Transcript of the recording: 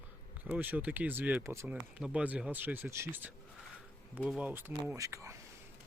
Короче, отакий звір, пацани. На базі ГАЗ-66. Бойова установочка.